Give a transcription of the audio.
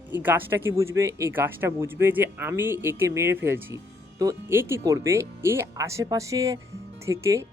এই গাছটা কি বুঝবে? এই গাছটা বুঝবে যে আমি একে মেরে ফেলছি। তো এ কী করবে? এ আশেপাশে থেকে।